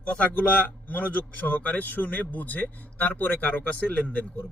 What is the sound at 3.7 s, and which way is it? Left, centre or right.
Speech, left.